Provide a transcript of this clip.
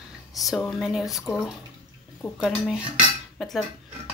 सो मैंने उसको कुकर में मतलब।